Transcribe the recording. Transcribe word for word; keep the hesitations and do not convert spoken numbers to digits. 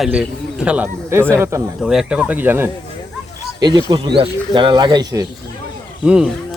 তাইলে খেলার মাঠ, এছাড়া তো নাই। তবে একটা কথা কি জানেন, এই যে কচু গাছ যারা লাগাইছে, হুম।